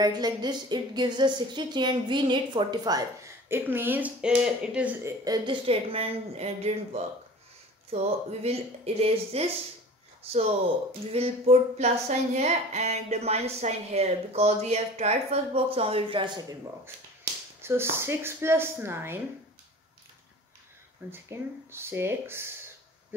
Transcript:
Right, like this, it gives us 63 and we need 45. It means this statement didn't work. So we will erase this. So we will put plus sign here and minus sign here because we have tried first box, now we will try second box. So 6 plus 9, one second, 6